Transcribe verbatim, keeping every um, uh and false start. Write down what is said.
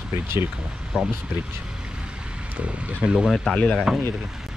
Bridge लिखा हुआ है, प्रॉमिस ब्रिज। तो इसमें लोगों ने ताले लगाए हैं, ये देखिए।